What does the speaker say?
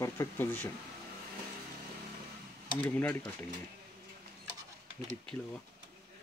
Perfect position. இங்கே முன்னாடி காட்டுங்க, இங்கே கீழே வா.